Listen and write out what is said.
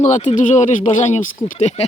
Думала, ти дуже гориш бажанням скупти.